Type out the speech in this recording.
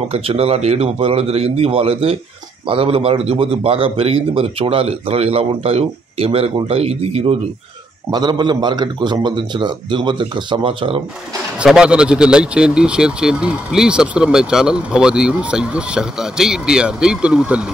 ఒక చిన్నలాంటి 7:30 జరిగింది. వాళ్ళైతే మదనపల్లి మార్కెట్ దిగుమతి బాగా పెరిగింది. మరి చూడాలి ధరలు ఎలా ఉంటాయో, ఏ మేరకు ఉంటాయో. ఇది ఈరోజు మదనపల్లి మార్కెట్కు సంబంధించిన దిగుమతి యొక్క సమాచారం. సమాచారం నచ్చితే లైక్ చేయండి, షేర్ చేయండి. Please subscribe my channel. భవదీయుడు Syed షహతా. జై ఎన్టీఆర్, జై తెలుగు తల్లి.